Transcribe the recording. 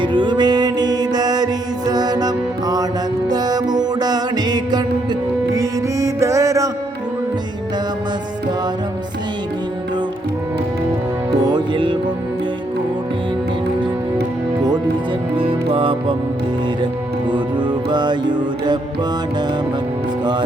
திருமேனி தரிசனம் ஆனந்தமுடனே கண்டு கிரிதரா உன்னை நமஸ்காரம் செய்கின்றோம். கோயில் முன்னே கூடி நின்று கோடி ஜென்ம பாபம் தீர குருவாயூரப்பா நமஸ்காரம்.